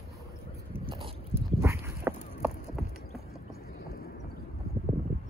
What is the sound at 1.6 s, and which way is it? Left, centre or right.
Clip-clop, centre.